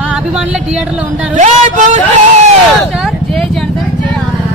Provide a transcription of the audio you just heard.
అభిమానులే theatre లో ఉంటారు. జై జనసేన, జై.